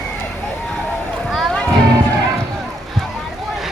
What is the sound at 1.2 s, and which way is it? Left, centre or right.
Music, centre.